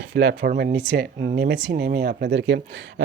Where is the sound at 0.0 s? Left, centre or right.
Right.